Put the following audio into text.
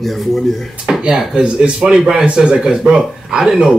Yeah, for 1 year. Yeah, because it's funny Brian says that because, bro, I didn't know.